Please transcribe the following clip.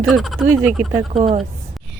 তুই যে কিতা কস।